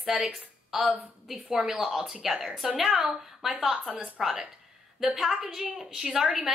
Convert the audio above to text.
Aesthetics of the formula altogether. So now, my thoughts on this product. The packaging, she's already